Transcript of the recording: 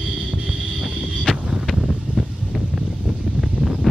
(no speech)